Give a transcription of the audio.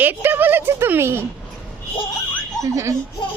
এটা বলেছো তুমি?